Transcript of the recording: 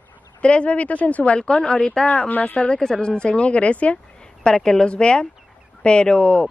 Tres bebitos en su balcón. Ahorita más tarde que se los enseñe Grecia para que los vea. Pero